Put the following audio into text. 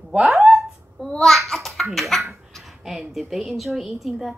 What? What? Yeah. And did they enjoy eating that?